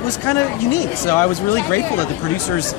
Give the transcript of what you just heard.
Was kind of unique. So I was really grateful that the producers